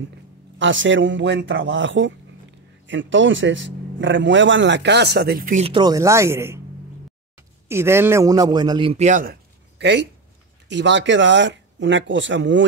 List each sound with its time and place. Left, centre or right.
0.6 s speech: right; by 6.6 s centre
7.6 s a man's voice: centre; by 12.6 s right